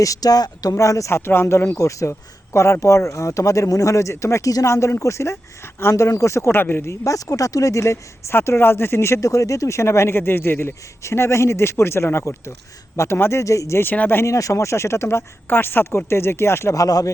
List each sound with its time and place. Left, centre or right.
0.0 s speech: left
6.5 s speech: left
7.0 s speech: left
13.4 s speech: left
13.8 s speech: left
14.2 s speech: left
16.7 s speech: left